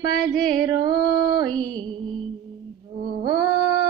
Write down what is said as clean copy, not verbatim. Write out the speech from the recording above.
Pajeroi. Oh.